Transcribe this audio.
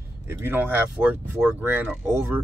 If you don't have 4 grand or over,